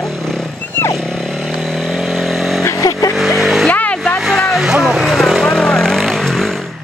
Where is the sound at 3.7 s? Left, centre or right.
Centre.